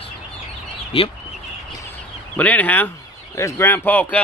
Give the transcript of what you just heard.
Yep. But anyhow, there's Grandpa.